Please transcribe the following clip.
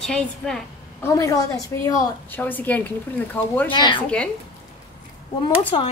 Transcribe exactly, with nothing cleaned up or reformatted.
Change back. Oh my god, that's really hot. Show us again. Can you put it in the cold water? Show us again. One more time.